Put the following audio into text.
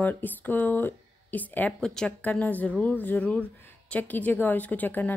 और इसको, इस ऐप को चेक करना ज़रूर ज़रूर चेक कीजिएगा और इसको चेक करना।